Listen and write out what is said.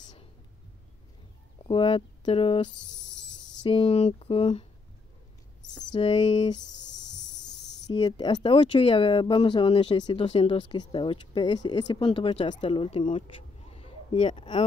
4, 5, 6, 7, hasta 8 ya vamos a poner ese 2 en 2 que está 8, pero ese punto va a estar hasta el último 8. Ya.